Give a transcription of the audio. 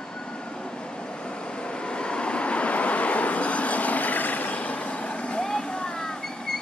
(no speech)